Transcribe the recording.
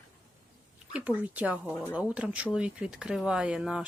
І повитягувала. Утром чоловік відкриває наш.